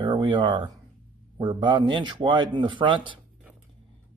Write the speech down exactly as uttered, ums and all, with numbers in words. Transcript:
There we are. We're about an inch wide in the front.